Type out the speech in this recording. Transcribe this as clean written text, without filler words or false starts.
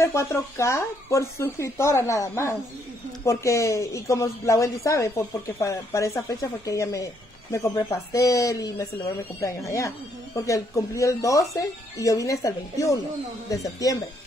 4K por suscriptora nada más. Porque, y como la Wendy sabe, porque para esa fecha fue que ella me compró el pastel y me celebró mi cumpleaños allá. Porque cumplí el 12 y yo vine hasta el 21 de septiembre.